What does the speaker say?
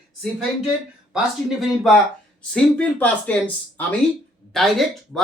She fainted, past indefinite বা simple past tense আমি direct বা।